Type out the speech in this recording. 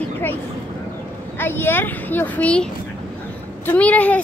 Crazy. Ayer yo fui. Tú miras.